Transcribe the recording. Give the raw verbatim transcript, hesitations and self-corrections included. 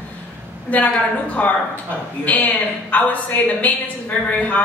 Then I got a new car, Oh, beautiful. And I would say the maintenance is very, very high.